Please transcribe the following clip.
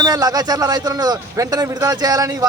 లగచర్ల రైతులను వెంటనే విడుదల చేయాలని.